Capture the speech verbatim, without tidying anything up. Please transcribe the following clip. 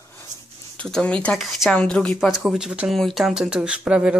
Tutaj i tak chciałem drugi pad kupić, bo ten mój tamten to już prawie.